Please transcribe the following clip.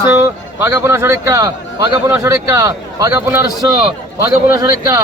পাকা 1500 টাকা, পাকা 1500 টাকা, পাকা 1500, পাকা 1500 টাকা।